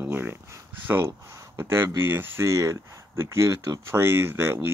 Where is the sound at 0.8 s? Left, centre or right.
Right.